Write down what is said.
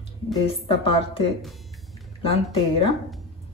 De esta parte delantera.